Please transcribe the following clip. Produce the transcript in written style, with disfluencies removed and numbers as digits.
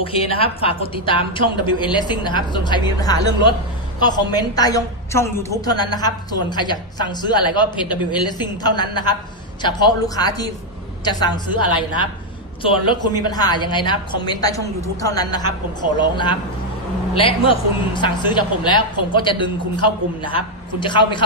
โอเคนะครับ ฝากกดติดตามช่อง WN Racing นะครับ ส่วนใครมีปัญหาเรื่องรถ ก็คอมเมนต์ใต้ช่อง YouTube เท่านั้นนะครับ ส่วนใครอยากสั่งซื้ออะไรก็เพจ WN Racing เท่านั้นนะครับ เฉพาะลูกค้าที่จะสั่งซื้ออะไรนะครับ ส่วนรถคุณมีปัญหายังไงนะครับ คอมเมนต์ใต้ช่อง YouTube เท่านั้นนะครับ ผมขอร้องนะครับ และเมื่อคุณสั่งซื้อจากผมแล้ว ผมก็จะดึงคุณเข้ากลุ่มนะครับ คุณจะเข้าไม่เข้า